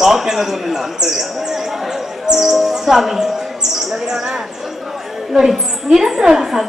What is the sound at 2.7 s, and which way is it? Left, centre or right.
Music, centre.